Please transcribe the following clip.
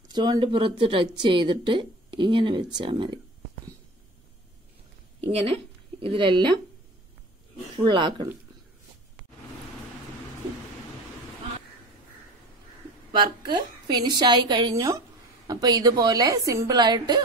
സ്റ്റോണിന്റെ പുറത്ത് ടച്ച് ചെയ്തിട്ട് ഇങ്ങനെ വെച്ചാൽ മതി. ഇങ്ങനെ ഇതിലെല്ലാം ഫുള്ളാക്കണം. വർക്ക് ഫിനിഷായി കഴിഞ്ഞു. അപ്പൊ ഇതുപോലെ സിമ്പിളായിട്ട്.